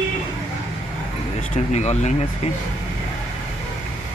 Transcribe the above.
Resistance निकाल लेंगे इसकी।